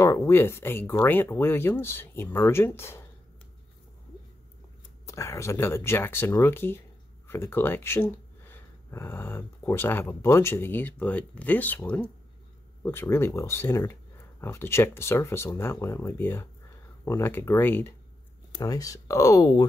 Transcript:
Start with a Grant Williams Emergent. There's another Jackson rookie for the collection. Of course, I have a bunch of these, but this one looks really well centered. I'll have to check the surface on that one. It might be a one I could grade. Nice. Oh,